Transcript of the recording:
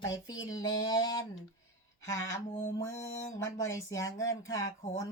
ไปฟินแลนด์ หาหมู่มึง มันบ่ได้เสียเงินค่าขน